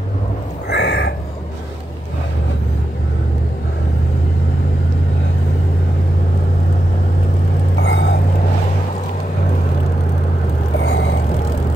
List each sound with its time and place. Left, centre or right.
0.7 s a sound: left
7.8 s vehicle: left
10.8 s vehicle: left